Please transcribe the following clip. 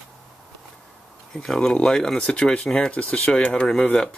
Got a little light on the situation here just to show you how to remove that